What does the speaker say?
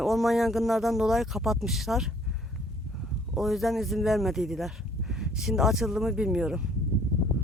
Orman yangınlardan dolayı kapatmışlar. O yüzden izin vermediydiler. Şimdi açıldı mı bilmiyorum.